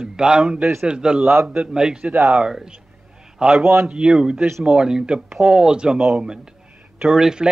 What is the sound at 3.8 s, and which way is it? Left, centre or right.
Speech, centre.